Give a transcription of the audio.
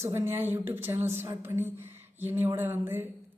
Sukanya YouTube channel start பண்ணி என்னையோட வந்து.